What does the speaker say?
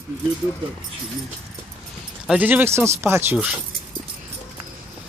Idzie do babci. No. Ale dziedziowie chcą spać już.